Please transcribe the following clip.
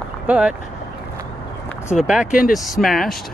But, so the back end is smashed.